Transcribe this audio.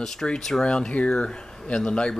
The streets around here in the neighborhood.